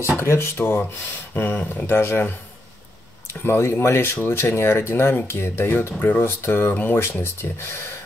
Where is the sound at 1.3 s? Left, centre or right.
Left.